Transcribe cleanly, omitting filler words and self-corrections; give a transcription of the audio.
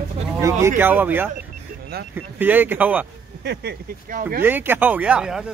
ये क्या हुआ भैया? भैया ये क्या हुआ? भैया ये क्या हो गया?